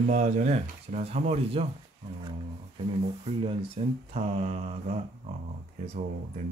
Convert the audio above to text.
얼마 전에 지난 3월이죠. 개미목 훈련센터가 개소된.